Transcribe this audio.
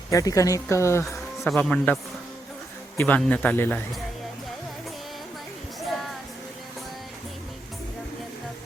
या ठिकाणी एक सभामंडप ही बांधण्यात आलेला आहे.